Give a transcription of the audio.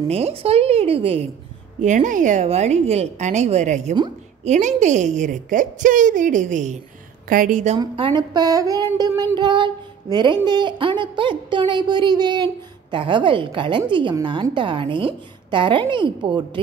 சொல்லிடுவேன். இணைய வழியில் அனைவரையும் இணைந்தே இருக்கச் செய்திடுவேன். கடிதம் அனுப்ப வேண்டுமென்றால் விரைந்தே அனுப்ப துணை புரிவேன். தகவல் களஞ்சியம் நான் தானே, தரணி போற்றி.